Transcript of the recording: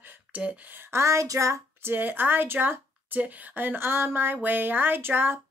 it. I dropped it, I dropped it, and on my way I dropped.